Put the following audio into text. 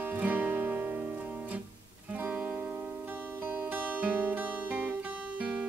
(no speech)